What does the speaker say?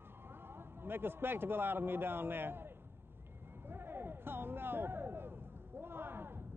Make a spectacle out of me down there. Oh no.